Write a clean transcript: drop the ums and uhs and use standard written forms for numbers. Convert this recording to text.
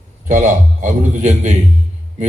చాలా అభివృద్ధి చెంది.